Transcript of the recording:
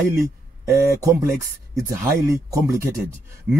Highly complex, it's highly complicated.